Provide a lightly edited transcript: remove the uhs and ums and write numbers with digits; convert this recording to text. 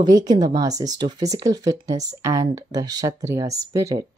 Awaken the masses to physical fitness and the Kshatriya spirit.